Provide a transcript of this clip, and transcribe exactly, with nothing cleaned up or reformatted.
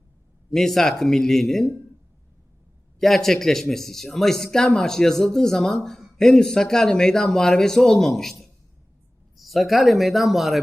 Misak-ı Milli'nin gerçekleşmesi için. Ama İstiklal Marşı yazıldığı zaman henüz Sakarya Meydan Muharebesi olmamıştı. Sakarya Meydan Muharebesi